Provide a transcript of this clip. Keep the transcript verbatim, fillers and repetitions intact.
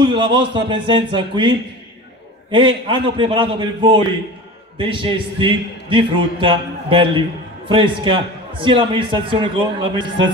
La vostra presenza qui e hanno preparato per voi dei cesti di frutta belli fresca, sia l'amministrazione l'amministrazione.